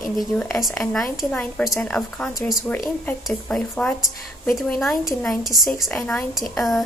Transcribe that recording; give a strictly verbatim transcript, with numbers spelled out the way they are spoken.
In the U S and ninety-nine percent of countries were impacted by floods between nineteen ninety-six and ninety, uh,